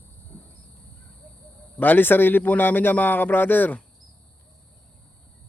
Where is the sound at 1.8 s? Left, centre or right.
Left.